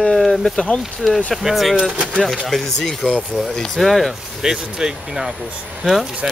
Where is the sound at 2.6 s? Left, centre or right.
Centre.